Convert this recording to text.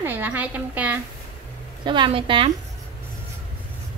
Này là 200k. Số 38.